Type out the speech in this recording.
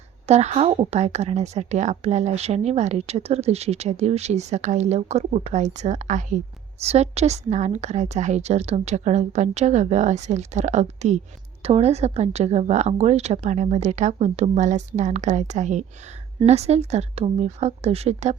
तर हा उपाय करण्यासाठी आपल्याला शनिवारी चतुर्दशीच्या दिवशी सकाळी लवकर उठवायचं आहे, स्वच्छ स्नान करायचं आहे. जर तुमच्याकडे पंचगव्य असेल तर अगदी थोडंसं पंचगव्य आंघोळीच्या पाण्यामध्ये टाकून तुम्हाला स्नान करायचं आहे. नसेल तर तुम्ही फक्त शुद्ध